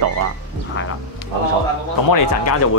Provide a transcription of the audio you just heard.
度啦，係啦，冇錯。咁我哋陣間就會。